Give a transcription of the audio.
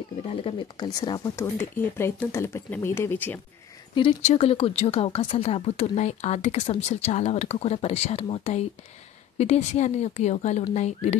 విధాలుగా మీకు కలిసి రాబోతుంది. ఏ ప్రయత్నం తలపెట్టిన మీదే విజయం. నిరుద్యోగులకు ఉద్యోగ అవకాశాలు రాబోతున్నాయి. ఆర్థిక సమస్యలు చాలా వరకు కూడా పరిష్కారం అవుతాయి. విదేశీయాని యొక్క యోగాలు ఉన్నాయి.